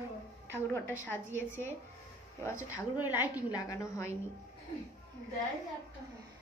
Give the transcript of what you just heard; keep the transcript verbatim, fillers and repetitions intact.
ঠাকুর ঘরটা সাজিয়েছে। এবার হচ্ছে ঠাকুর ঘরে লাইটিং লাগানো হয়নি।